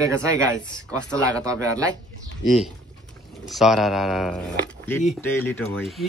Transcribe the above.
छ है गाइस, कस्तो लाग्यो तपाईँहरूलाई? ए सर लिटै लिटो भयो।